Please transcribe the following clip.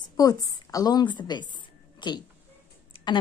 Spots along the path. Okay. أنا.